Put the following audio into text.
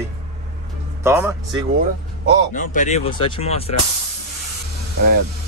Toma, segura. Ó. Não, pera aí, eu vou só te mostrar. É.